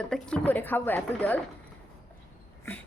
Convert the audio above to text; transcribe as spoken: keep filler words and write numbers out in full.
তা কি করে খাবো এত জল?